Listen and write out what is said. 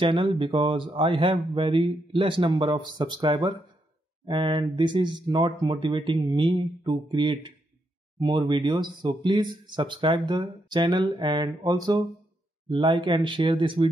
Channel because I have very less number of subscribers and this is not motivating me to create more videos. So please subscribe the channel and also like and share this video.